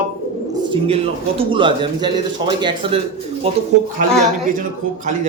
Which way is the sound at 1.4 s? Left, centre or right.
Centre.